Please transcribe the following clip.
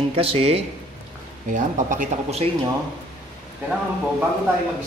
Kasi, ayan, papakita ko po sa inyo. Kailangan po, bago tayo mag